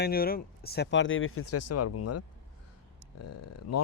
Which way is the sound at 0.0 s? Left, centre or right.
Left.